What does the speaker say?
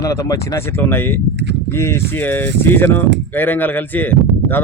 190 చిన్న చెట్లు ఉన్నాయి. ఈ సీజను గైరంగాలు కలిసి దాదాపు.